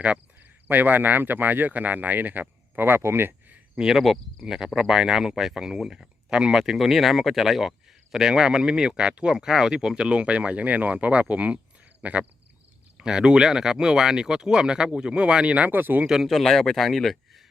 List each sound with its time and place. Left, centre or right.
0.7 s speech: right
3.8 s speech: centre
4.0 s speech: centre; by 16.0 s right
16.0 s speech: centre